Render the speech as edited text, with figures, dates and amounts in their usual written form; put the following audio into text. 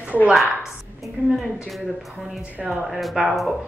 Flat. I think I'm gonna do the ponytail at about